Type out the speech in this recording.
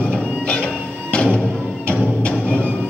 (no speech)